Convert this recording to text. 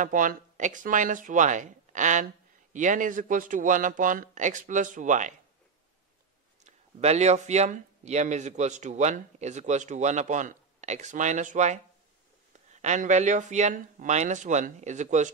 Upon x minus y and n is equals to 1 upon x plus y. Value of m, m is equals to 1 is equals to 1 upon x minus y, and value of n minus 1 is equals.